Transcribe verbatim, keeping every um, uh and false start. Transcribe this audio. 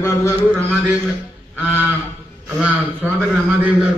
బాబు గారు, రమాదేవి, ఆ, సోదరి రమాదేవి గారు.